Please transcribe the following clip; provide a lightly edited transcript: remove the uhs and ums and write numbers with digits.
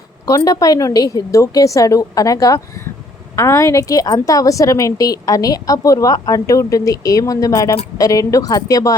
కొండపై నుండి దూకేశాడు అనగా ఆయనకి అంత అవసరం ఏంటి అని అపూర్వ అంటూ ఉంటుంది. ఏముంది మేడం, రెండు హత్య.